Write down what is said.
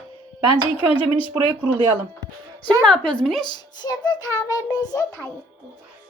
Bence ilk önce Miniş burayı kurulayalım. Şimdi ne yapıyoruz Miniş? Şimdi kahvemizi tayıtlayacağız.